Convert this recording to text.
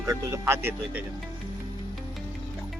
तुझा हात येतोय त्याच्यात.